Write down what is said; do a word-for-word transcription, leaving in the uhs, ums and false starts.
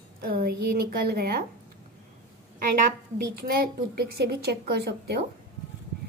ये निकल गया। एंड आप बीच में टूथपिक से भी चेक कर सकते हो।